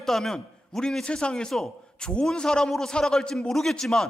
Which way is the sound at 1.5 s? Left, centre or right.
Centre.